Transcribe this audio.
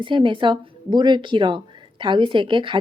샘에서 물을 길어 다윗에게.